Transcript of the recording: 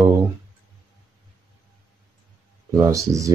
Plus.